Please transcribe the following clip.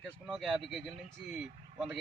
చేసుకున్న ఒక 50 కేజీల నుంచి 100.